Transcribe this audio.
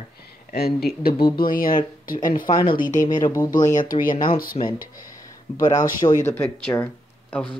And the Bhul Bhulaiyaa, and finally they made a Bhool Bhulaiyaa 3 announcement. But I'll show you the picture of.